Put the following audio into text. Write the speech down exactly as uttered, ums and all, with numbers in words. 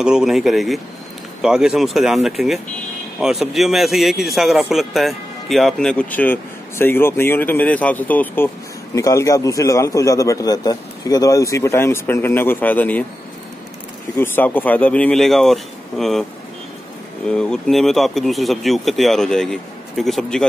Grow नहीं करेगी। तो आगे से हम उसका ध्यान रखेंगे। और सब्जियों में ऐसे ही है कि जैसा अगर आपको लगता है कि आपने कुछ सही ग्रोथ नहीं हो रही तो मेरे हिसाब से तो उसको निकाल के आप दूसरी लगा लें तो ज़्यादा बेटर रहता है, क्योंकि अदरवाइज उसी पर टाइम स्पेंड करने का कोई फ़ायदा नहीं है, क्योंकि उससे आपको फ़ायदा भी नहीं मिलेगा और उतने में तो आपकी दूसरी सब्जी उग के तैयार हो जाएगी, क्योंकि सब्जी का।